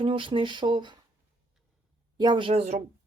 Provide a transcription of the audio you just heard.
Гарнюшний шов. Я вже